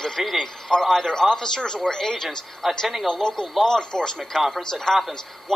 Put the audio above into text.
The beating are either officers or agents attending a local law enforcement conference that happens.